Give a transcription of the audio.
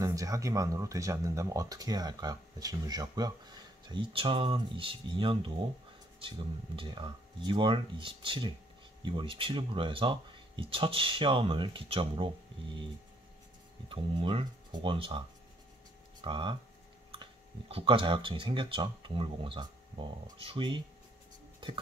하기만으로 되지 않는다면 어떻게 해야 할까요? 네, 질문 주셨고요. 자, 2022년도 지금 이제 2월 27일, 2월 27일부로 해서 이 첫 시험을 기점으로 이 동물 보건사가 국가 자격증이 생겼죠. 동물보건사, 뭐 수의,